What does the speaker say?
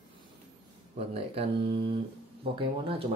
Buat naikkan Pokemon cuma.